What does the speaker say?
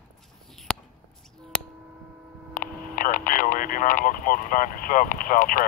Track PO 89, locomotive 97, South Track.